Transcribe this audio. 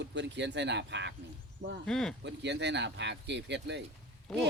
เพิ่นเขียนใส่หน้าผากนี่ บ่ เพิ่นเขียนใส่หน้าผากเจเพชรเลย โอ้